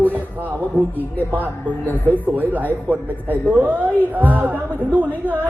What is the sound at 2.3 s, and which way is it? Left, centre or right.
Speech, right.